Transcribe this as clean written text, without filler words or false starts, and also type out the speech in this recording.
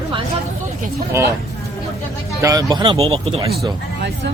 안 사도 소주 괜찮아. 어. 나 뭐 하나 먹어봤거든, 맛있어. 맛있어?